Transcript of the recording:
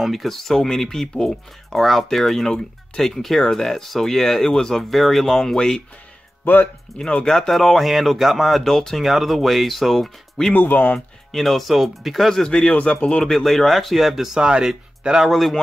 Because so many people are out there, you know, taking care of that. So yeah, it was a very long wait, but, you know, got that all handled, got my adulting out of the way. So we move on, you know. So because this video is up a little bit later, I actually have decided that I really want